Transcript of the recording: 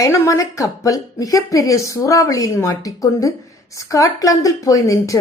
பயணமான கப்பல் மிகப்பெரிய சூறாவளியில் மாட்டிக்கொண்டு ஸ்காட்லாந்தில் போய் நின்றது.